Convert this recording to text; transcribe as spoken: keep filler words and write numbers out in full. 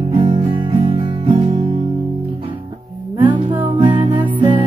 Remember when I said